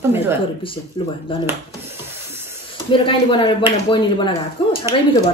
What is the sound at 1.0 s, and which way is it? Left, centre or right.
Speech, centre.